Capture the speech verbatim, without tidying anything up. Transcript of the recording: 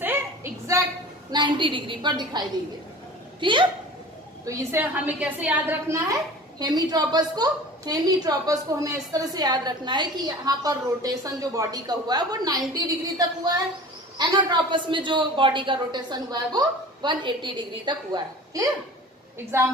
Exact नब्बे degree पर दिखाई देंगे। क्लियर? तो इसे हमें कैसे याद रखना है? हेमीट्रोपस को हेमीट्रोपस को हमें इस तरह से याद रखना है कि यहाँ पर रोटेशन जो बॉडी का हुआ है वो नब्बे डिग्री तक हुआ है, एनाट्रोपस में जो बॉडी का रोटेशन हुआ है वो एक सौ अस्सी डिग्री तक हुआ है। क्लियर? एग्जाम।